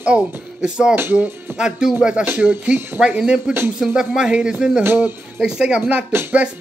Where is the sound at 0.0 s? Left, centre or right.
Centre.